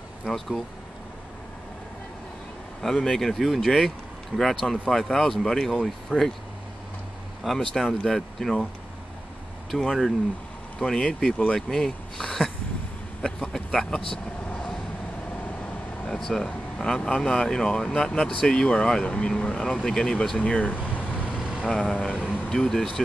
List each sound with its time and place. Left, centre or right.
0.3 s speech: centre
2.8 s speech: centre
7.5 s speech: centre
9.8 s speech: centre
13.5 s vehicle: centre
16.2 s speech: centre
20.4 s speech: left
20.7 s a sound: left
21.3 s vehicle: right
21.8 s speech: left
22.5 s speech: centre